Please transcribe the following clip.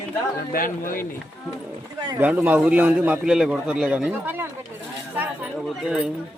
Band మా ఊర్లో ఉంది, మా పిల్లలే కొడతారులే కానీ కాకపోతే.